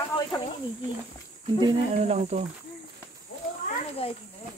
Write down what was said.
Kakaway kami ni Nikki. Hindi na, ano lang to.